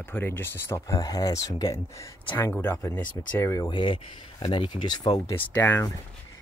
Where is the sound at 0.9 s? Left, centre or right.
Left.